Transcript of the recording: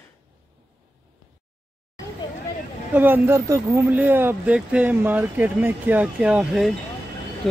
अब अंदर तो घूम लिए, अब देखते हैं मार्केट में क्या क्या है। तो।